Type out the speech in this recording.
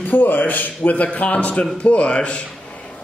Push with a constant push.